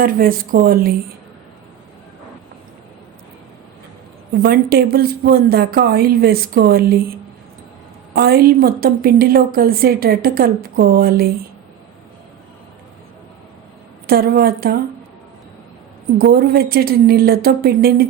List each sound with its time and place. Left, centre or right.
0.0 s a woman's voice: right
4.4 s a woman's voice: right
8.1 s a woman's voice: right
14.1 s a woman's voice: right
16.1 s a woman's voice: right